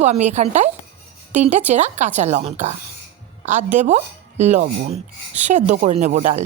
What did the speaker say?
আমি এখানটায় 3টে চেরা কাঁচা লঙ্কা আর দেব লবণ। সেদ্ধ করে নেব ডাল।